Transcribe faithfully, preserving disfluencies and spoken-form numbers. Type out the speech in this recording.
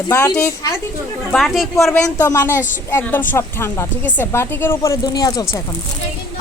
Batik batik পরবেন তো মানে একদম সব ঠান্ডা, ঠিক আছে? বাটিকের উপরে দুনিয়া চলছে এখন।